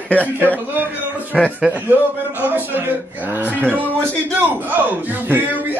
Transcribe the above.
She kept a little bit on the streets, a little bit of booger sugar. She doing what she do. Oh, you feel me?